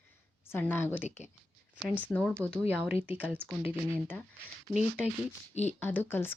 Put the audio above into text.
ಸಣ್ಣ ಆಗೋದಕ್ಕೆ. ಫ್ರೆಂಡ್ಸ್, ನೋಡ್ಬೋದು ಯಾವ ರೀತಿ ಕಲಿಸ್ಕೊಂಡಿದ್ದೀನಿ ಅಂತ. ನೀಟಾಗಿ ಅದು.